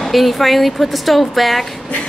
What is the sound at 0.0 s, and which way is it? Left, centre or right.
Speech, centre.